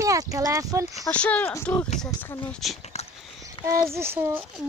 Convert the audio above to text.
Ja telefon, a što druga sestra neće? Zdaj smo.